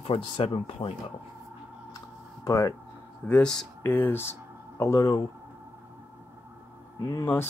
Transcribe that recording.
For the 7.0. But this is a little